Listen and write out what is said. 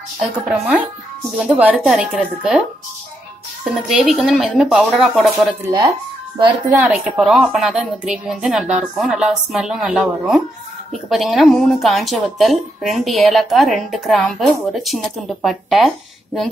அதுக்கப்புறமா இது வந்து வறுத்து அரைக்கிறதுக்கு. இந்த கிரேவிக்கு வந்து நம்ம எதுவுமே பவுடராக போட போகிறது இல்லை, வறுத்து தான் அரைக்க போகிறோம். அப்போனா தான் இந்த கிரேவி வந்து நல்லாயிருக்கும், நல்லா ஸ்மெல்லும் நல்லா வரும். இதுக்கு பார்த்தீங்கன்னா 3 காஞ்ச வத்தல், 2 ஏலக்காய், 2 கிராம்பு, ஒரு சின்ன துண்டு பட்டை. இது வந்து